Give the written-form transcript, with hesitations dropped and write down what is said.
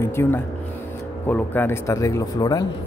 21 colocar este arreglo floral.